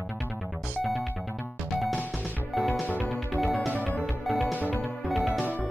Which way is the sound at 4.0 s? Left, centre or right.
Centre.